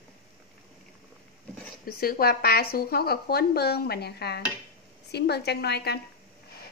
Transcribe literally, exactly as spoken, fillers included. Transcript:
รู้สึกว่าปลาสุกเขาก็ค้นเบิงบัดเนี่ยค่ะ ซิมเบิงจักหน่อยกัน